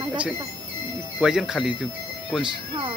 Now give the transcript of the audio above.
अच्छा, पॉइजन खा ली थी कौन? हाँ।